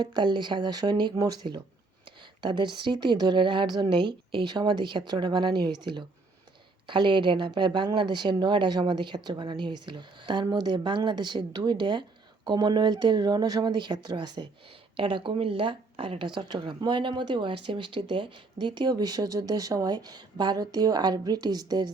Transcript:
45,000 সৈনিক মরছিল। তাদের স্মৃতি ধরে রাখার জন্যেই এই সমাধিক্ষেত্রটা বানানো হয়েছিল। খালি এটা না, প্রায় বাংলাদেশের 9টা সমাধিক্ষেত্র বানানো হয়েছিল। তার মধ্যে বাংলাদেশের 2টা কমনওয়েলথের রণসমাধি ক্ষেত্র আছে, এটা কুমিল্লা আর এটা চট্টগ্রাম। ময়নামতি ওয়ার সেমিস্ট্রিতে দ্বিতীয় বিশ্বযুদ্ধের সময় ভারতীয় আর ব্রিটিশদের।